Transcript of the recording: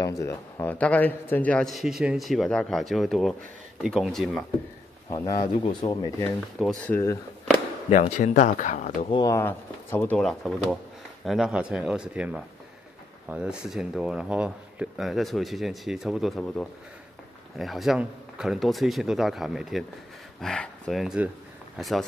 样子的啊，大概增加7700大卡就会多1公斤嘛。好，那如果说每天多吃2000大卡的话，差不多啦，差不多，2000大卡乘以20天嘛，好，这4000多，然后再除以7700，差不多，差不多。哎，好像可能多吃1000多大卡每天，哎，总而言之还是要。